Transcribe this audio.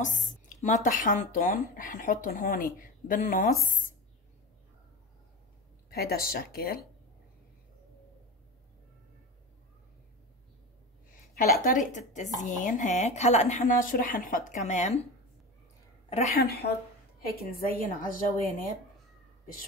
ما طحنتهم، رح نحطهم هون بالنص بهيدا الشكل. هلا طريقة التزيين هيك. هلا نحن شو رح نحط كمان؟ رح نحط هيك نزين على الجوانب.